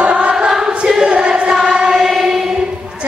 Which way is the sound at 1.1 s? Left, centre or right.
Right.